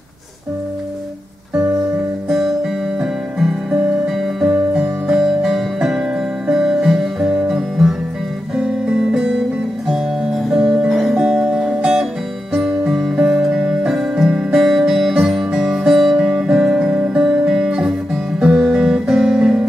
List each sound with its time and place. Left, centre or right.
2.2 s music: centre
10.5 s music: centre